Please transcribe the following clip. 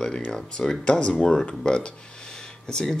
Lighting up. So it does work, but as you can